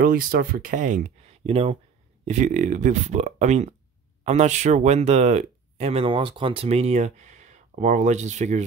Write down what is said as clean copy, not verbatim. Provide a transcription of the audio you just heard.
Early start for Kang, you know? If I mean, I'm not sure when the Ant-Man and the Wasp Quantumania Marvel Legends figures.